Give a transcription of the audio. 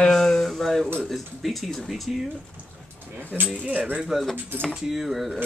By what is BT is it BTU? Yeah. Yeah, raised by the BTU or